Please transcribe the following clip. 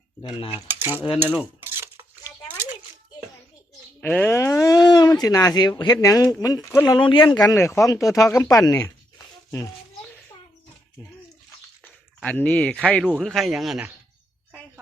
เดือนหน้าน้องเอิญนะลูก เราจะวันที่17เหมือนพี่อิง เออ มันสินาสิเฮ็ดหยังมันคนละโรงเรียนกันเลยของตัวทอกำปั้นเนี่ย อันนี้ใครลูกคือใครหยังอ่ะนะ ใคร